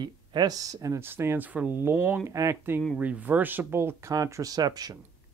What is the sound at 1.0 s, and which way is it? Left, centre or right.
Speech, right.